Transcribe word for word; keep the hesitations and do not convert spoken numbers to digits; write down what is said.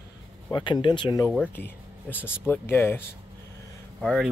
Why condenser no worky? It's a split gas. I already